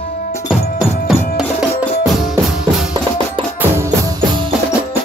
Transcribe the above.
(no speech)